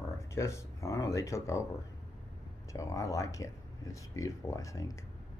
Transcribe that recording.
Just, I don't know, they took over. So I like it. It's beautiful, I think.